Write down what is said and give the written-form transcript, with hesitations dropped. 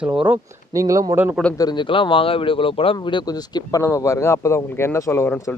வரும். நீங்களும் உடனுக்குடன் தெரிஞ்சுக்கலாம். வாங்க வீடியோக்குள்ளே போகலாம். வீடியோ கொஞ்சம் ஸ்கிப் பண்ணாமல் பாருங்கள், அப்போ தான் உங்களுக்கு என்ன சொல்ல வரேன்னு சொல்லிட்டு.